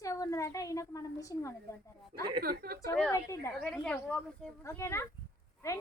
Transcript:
చెవు ఉన్నదట ఈయనకు మనం మిషన్ కొనిద్దాం, తర్వాత చెవు పెట్టిద్దాం, ఓకేనా?